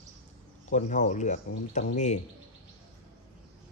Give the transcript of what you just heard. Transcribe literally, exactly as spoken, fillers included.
คนเฮาเลือกมันต้องมี